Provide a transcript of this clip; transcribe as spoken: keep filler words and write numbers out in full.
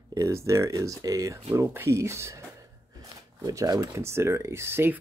Is there is a little piece, which I would consider a safety.